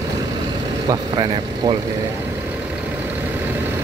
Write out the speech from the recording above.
Wah, keren ya pol sih.